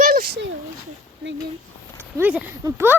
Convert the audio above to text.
Лишилося. Дивіться, ну просто.